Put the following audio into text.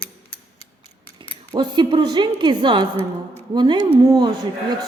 Ось ці пружинки за зиму, вони можуть, якщо